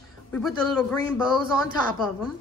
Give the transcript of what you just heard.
We put the little green bows on top of them.